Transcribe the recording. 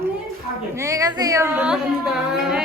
안녕히 가세요.